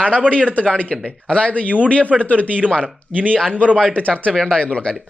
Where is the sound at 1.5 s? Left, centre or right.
Left.